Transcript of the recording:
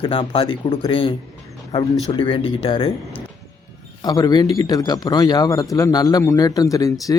நான் பாதி கொடுக்குறேன் அப்படின்னு சொல்லி வேண்டிக்கிட்டார். அவர் வேண்டிக்கிட்டதுக்கப்புறம் வியாபாரத்தில் நல்ல முன்னேற்றம் தெரிஞ்சிச்சு.